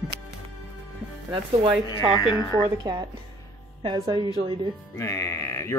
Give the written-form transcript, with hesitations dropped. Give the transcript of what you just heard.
That's the wife talking for the cat, as I usually do. Nah, you're